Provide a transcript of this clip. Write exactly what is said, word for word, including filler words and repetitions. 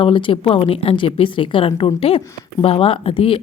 కావాలో చెప్పు అవని అని చెప్పి శ్రీకర్ అంటూ ఉంటే, బావా అది.